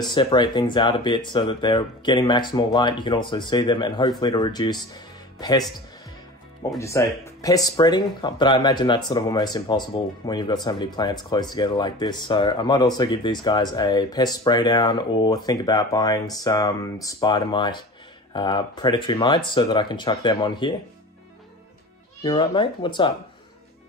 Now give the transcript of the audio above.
Separate things out a bit so that they're getting maximal light. You can also see them, and hopefully to reduce pest, what would you say, pest spreading. But I imagine that's sort of almost impossible when you've got so many plants close together like this. So I might also give these guys a pest spray down, or think about buying some spider mite, predatory mites so that I can chuck them on here. You all right, mate? What's up?